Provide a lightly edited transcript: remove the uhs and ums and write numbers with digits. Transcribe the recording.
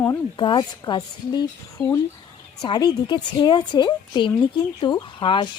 গাছ গাছলি ফুল চারিদিকে ছেয়ে আছে, তেমনি কিন্তু হাঁস।